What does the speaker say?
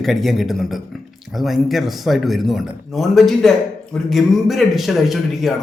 കടിക്കാൻ കിട്ടുന്നുണ്ട്. അത് ഭയങ്കര രസമായിട്ട് വരുന്നുമുണ്ട്. നോൺ വെജിന്റെ ഒരു ഗംഭീര ഡിഷ് കഴിച്ചുകൊണ്ടിരിക്കുകയാണ്.